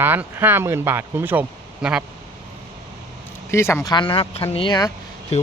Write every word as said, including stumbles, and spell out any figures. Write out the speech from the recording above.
ล้านห้าหมื่นบาทคุณผู้ชมนะครับ ที่สำคัญนะครับ คันนี้นะถือ